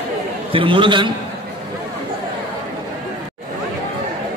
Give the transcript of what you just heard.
Thiru Murugan.